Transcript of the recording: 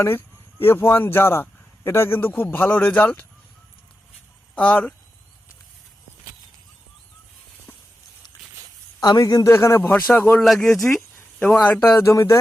F1 জারা, এটা কিন্তু খুব ভালো রেজাল্ট। আর আমি কিন্তু এখানে ভরসা গোল্ড লাগিয়েছি এবং আরেকটা জমিতে।